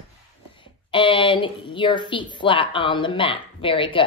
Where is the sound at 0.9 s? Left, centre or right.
Centre.